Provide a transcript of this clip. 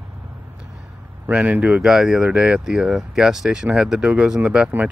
Ran into a guy the other day at the gas station. I had the Dogos in the back of my